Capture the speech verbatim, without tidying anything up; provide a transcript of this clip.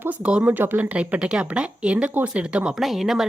Suppose government ஜாப்லாம் try பண்ணுறீங்க அப்படின்னா எந்த கோர்ஸ் எடுத்தோம் அப்படின்னா என்ன மாதிரி.